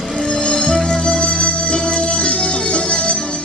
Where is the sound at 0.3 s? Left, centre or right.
Left.